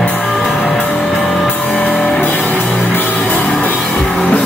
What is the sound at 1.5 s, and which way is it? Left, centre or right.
Music, left.